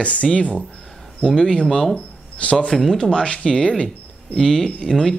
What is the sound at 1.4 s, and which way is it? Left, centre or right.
Speech, left.